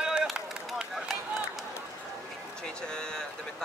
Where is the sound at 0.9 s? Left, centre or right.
Centre.